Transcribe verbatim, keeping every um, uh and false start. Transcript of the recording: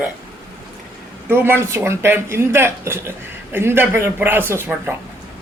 Two months one time இந்த இந்த process மட்டும்.